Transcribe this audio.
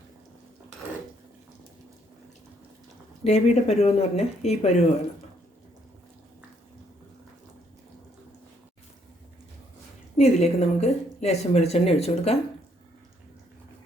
ഗ്രേവിയുടെ പരുവമെന്ന് പറഞ്ഞാൽ ഈ പരുവമാണ്. ഇനി ഇതിലേക്ക് നമുക്ക് ലേശം വെളിച്ചെണ്ണ ഒഴിച്ചു കൊടുക്കാം.